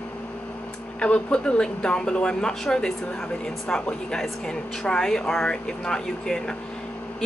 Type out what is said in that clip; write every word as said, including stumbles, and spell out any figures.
I will put the link down below. I'm not sure if they still have it in stock, but you guys can try, or if not, you can